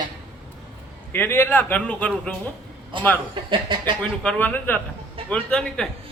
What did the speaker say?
કેરી એટલે આ ઘરનું કરું છું હું, અમારું, એ કોઈનું કરવા નથી જતા. બોલતા નહીં કઈ.